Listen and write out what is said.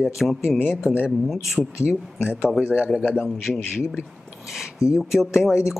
Aqui uma pimenta, né, muito sutil, né, talvez aí agregada a um gengibre. E o que eu tenho aí de